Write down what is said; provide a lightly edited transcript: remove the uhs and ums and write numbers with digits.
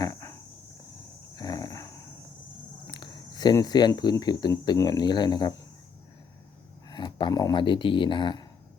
เส้นเสี้ยนพื้นผิวตึงๆแบบนี้เลยนะครับ ปั๊มออกมาได้ดีนะฮะ